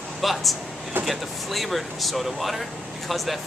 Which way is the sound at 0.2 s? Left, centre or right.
Centre.